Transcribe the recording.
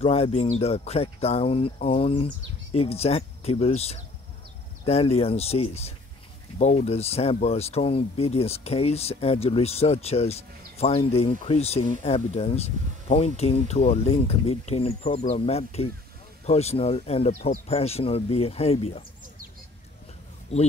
Driving the crackdown on executives' dalliances. Boards have a strong business case as researchers find increasing evidence pointing to a link between problematic personal and professional behavior. We